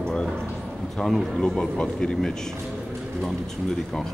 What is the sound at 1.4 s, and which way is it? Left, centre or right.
Speech, centre.